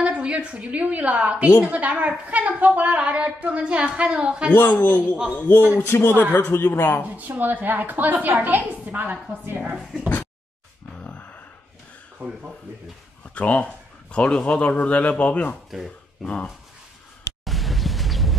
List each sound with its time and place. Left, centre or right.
0.0 s a woman's voice: right
4.6 s a man's voice: left
5.8 s speech: left
7.2 s a woman's voice: right
11.1 s a sound: left
12.2 s a woman's voice: right
13.3 s a man's voice: left
17.5 s a sound: centre